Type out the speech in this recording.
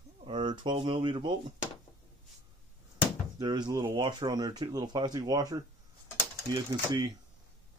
Our 12 millimeter bolt. There is a little washer on there, too, little plastic washer. You guys can see.